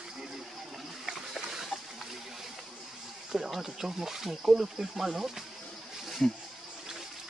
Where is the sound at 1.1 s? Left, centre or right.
Centre.